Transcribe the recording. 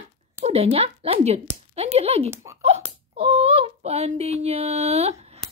Udahnya, lanjut. Lanjut lagi. Oh, pandainya.